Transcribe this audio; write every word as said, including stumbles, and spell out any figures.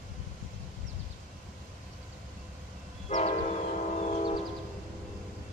(no speech)